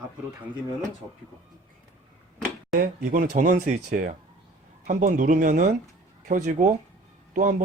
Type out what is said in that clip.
앞으로 당기면은 접히고. 이거는 전원 스위치예요. 한번 누르면은 켜지고 또 한번.